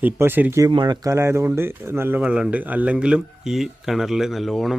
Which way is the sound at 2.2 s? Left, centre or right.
Centre.